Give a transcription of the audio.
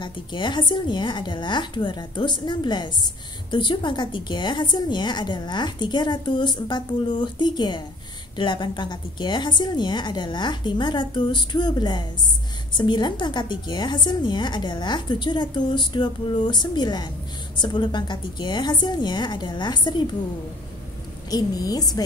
3 hasilnya adalah 216. 7 pangkat 3 hasilnya adalah 343. 8 pangkat 3 hasilnya adalah 512. 9 pangkat 3 hasilnya adalah 729. 10 pangkat 3 hasilnya adalah 1000. Ini.